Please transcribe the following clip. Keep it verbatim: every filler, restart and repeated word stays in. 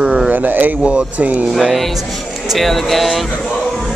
And the AWOL team, man. Taylor gang.